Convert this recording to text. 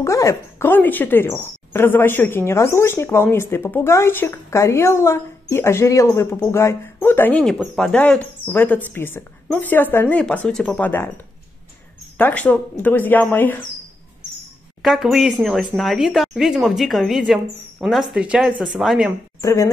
Попугаев, кроме четырех. Розовощекий неразлучник, волнистый попугайчик, карелла и ожереловый попугай. Вот они не подпадают в этот список. Но все остальные, по сути, попадают. Так что, друзья мои, как выяснилось на Авито, видимо, в диком виде у нас встречаются с вами травяные.